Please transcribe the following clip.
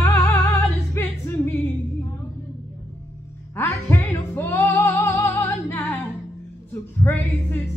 God has been to me. I can't afford not to praise his